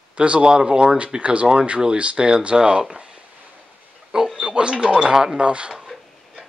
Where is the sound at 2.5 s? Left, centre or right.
Right.